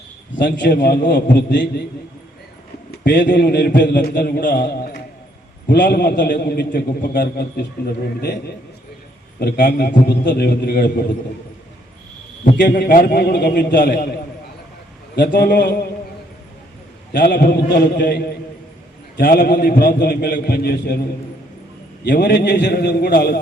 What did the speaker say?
సంక్షేమాలు, అభివృద్ధి, పేదలు నిరుపేదలందరూ కూడా కులాల మతాలు లేకుండా ఇచ్చే గొప్ప కార్యక్రమం తీసుకున్నటువంటిదే మరి కాంగ్రెస్ ప్రభుత్వం, రేవంత్ రెడ్డి గారి ప్రభుత్వం. ముఖ్యంగా కార్మికులు కూడా గమనించాలి. గతంలో చాలా ప్రభుత్వాలు వచ్చాయి, చాలా మంది ప్రాంతాలు ఎమ్మెల్యేగా పనిచేశారు. ఎవరేం చేశారు అనేది కూడా ఆలోచించాలి.